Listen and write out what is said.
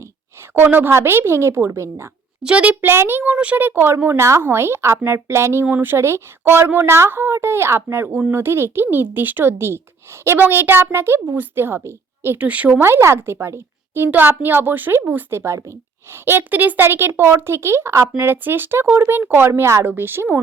কোনোভাবেই ভেঙে পড়বেন না। যদি প্ল্যানিং অনুসারে কর্ম না হয়, আপনার প্ল্যানিং অনুসারে কর্ম না হওয়াটাই আপনার উন্নতির একটি নির্দিষ্ট দিক এবং এটা আপনাকে বুঝতে হবে। একটু সময় লাগতে পারে, কিন্তু আপনি অবশ্যই বুঝতে পারবেন। 31 তারিখের পর থেকেই আপনারা চেষ্টা করবেন কর্মে আরও বেশি মন।